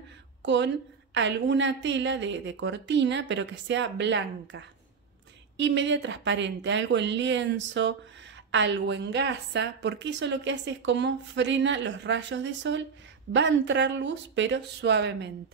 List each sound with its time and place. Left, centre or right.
0.4 s a woman's voice: right